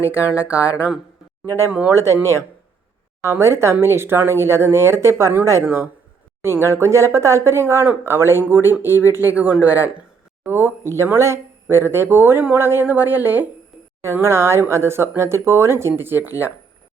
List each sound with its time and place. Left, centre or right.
0.0 s speech: right
1.5 s speech: left
1.9 s speech: right
3.2 s speech: right
6.4 s speech: right
9.3 s speech: right
10.8 s speech: right
14.0 s speech: right